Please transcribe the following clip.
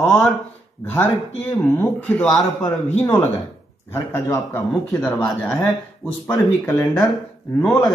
और घर के मुख्य द्वार पर भी न लगाए। घर का जो आपका मुख्य दरवाजा है उस पर भी कैलेंडर न।